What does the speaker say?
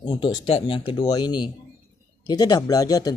Untuk step yang kedua ini, kita dah belajar.